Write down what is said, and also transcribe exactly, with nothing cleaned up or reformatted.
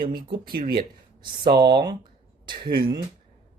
มี group period สอง ถึง